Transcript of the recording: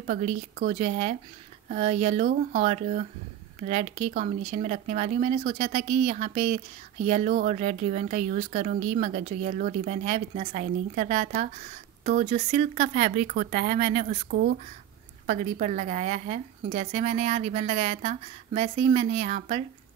पगड़ी को जो है येलो और रेड के कॉम्बिनेशन में रखने वाली हूँ। मैंने सोचा था कि यहाँ पे येलो और रेड रिबन का यूज़ करूँगी, मगर जो येलो रिबन है इतना शाइन नहीं कर रहा था। तो जो सिल्क का फैब्रिक होता है मैंने उसको पगड़ी पर लगाया है। जैसे मैंने यहाँ रिबन लगाया था वैसे ही मैंने यहाँ पर।